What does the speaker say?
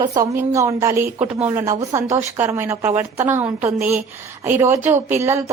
సౌమ్యంగా ఉండాలి. కుటుంబంలో నవ్వు సంతోషకరమైన ప్రవర్తన ఉంటుంది. ఈ రోజు పిల్లలతో.